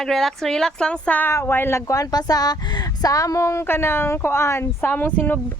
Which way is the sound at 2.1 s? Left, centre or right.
Left.